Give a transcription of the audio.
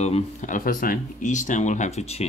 Alphasign, each time we'll have to